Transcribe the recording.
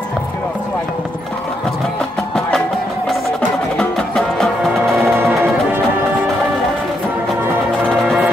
You know, it's like.